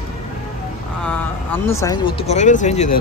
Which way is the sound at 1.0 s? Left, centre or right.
Centre.